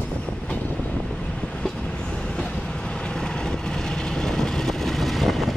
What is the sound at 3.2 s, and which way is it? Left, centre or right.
Vehicle, centre.